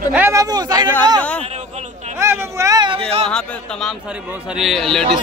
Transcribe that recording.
ए बाबू side हटो। ए बाबू, ए वहाँ पे तमाम सारी बहुत सारी लेडीज।